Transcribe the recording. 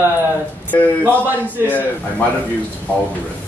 Law-abiding citizen. Yeah, I might have used Hollerith.